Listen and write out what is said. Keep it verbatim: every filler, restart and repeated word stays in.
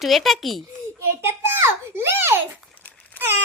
এটা কি? এটা তো লেস।